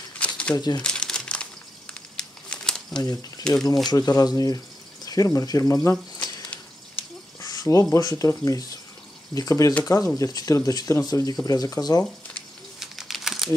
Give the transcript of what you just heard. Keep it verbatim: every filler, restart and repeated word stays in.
Кстати, а нет, тут я думал, что это разные фирмы, фирма одна. Шло больше трех месяцев. В декабре заказывал, где-то четырнадцатого, до четырнадцатого декабря заказал.